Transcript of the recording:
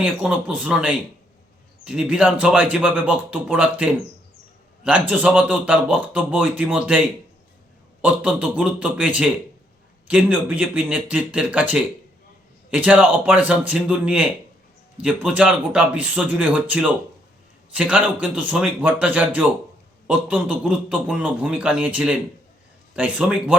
নিয়ে কোনো প্রশ্ন নেই। তিনি বিধানসভায় যেভাবে বক্তব্য রাখতেন, রাজ্যসভাতেও তার বক্তব্য ইতিমধ্যেই অত্যন্ত গুরুত্ব পেয়েছে কেন্দ্রীয় বিজেপির নেতৃত্বের কাছে। এছাড়া অপারেশন সিন্দুর নিয়ে যে প্রচার গোটা বিশ্ব জুড়ে হচ্ছিল, সেখানেও কিন্তু শমীক ভট্টাচার্য অত্যন্ত গুরুত্বপূর্ণ ভূমিকা নিয়েছিলেন। তাই শমীক।